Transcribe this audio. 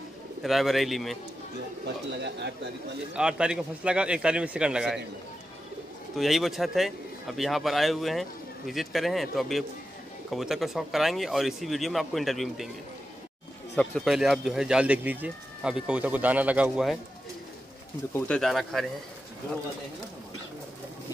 रायबरेली में। जो फर्स्ट लगा 8 तारीख वाले, 8 तारीख को फर्स्ट लगा, 1 तारीख में सेकंड लगा है। तो यही वो छत है। अब यहाँ पर आए हुए हैं, विजिट करे हैं, तो अभी कबूतर का शौक कराएंगे और इसी वीडियो में आपको इंटरव्यू देंगे। सबसे पहले आप जो है जाल देख लीजिए। अभी कबूतर को दाना लगा हुआ है, जो कबूतर दाना खा रहे हैं।